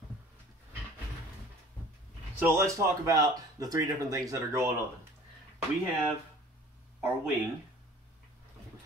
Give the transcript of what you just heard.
So let's talk about the three different things that are going on. We have our wing.